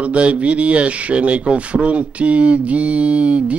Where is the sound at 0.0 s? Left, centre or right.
Right.